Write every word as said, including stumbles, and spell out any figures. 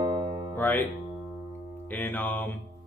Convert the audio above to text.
right? And um,